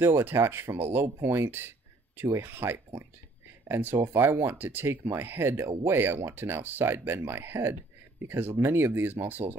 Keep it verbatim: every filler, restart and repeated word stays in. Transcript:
Still attached from a low point to a high point. And so if I want to take my head away, I want to now side bend my head, because many of these muscles